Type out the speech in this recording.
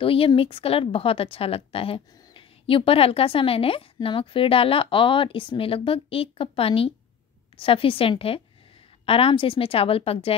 तो ये mix colour बहुत अच्छा लगता है। ये ऊपर हल्का सा मैंने नमक फिर डाला और इसमें लगभग 1 कप पानी सफिशेंट है, आराम से इसमें चावल पक जाए।